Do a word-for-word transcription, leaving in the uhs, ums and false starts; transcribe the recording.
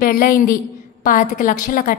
పెళ్ళయింది, పాతిక లక్షల.